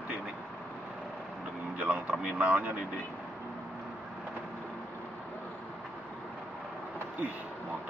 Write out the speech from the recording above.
Ini udah menjelang terminalnya nih deh. Ih, motor.